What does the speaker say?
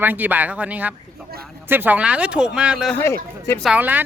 มาณกี่บาทครับคันนี้ครับ 12 ล้านเอ้ยถูกมากเลย 12 ล้าน